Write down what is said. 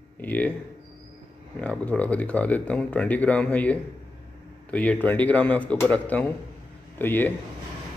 ये मैं आपको थोड़ा सा दिखा देता हूँ, 20 ग्राम है ये, तो ये 20 ग्राम मैं उसके ऊपर रखता हूँ तो ये।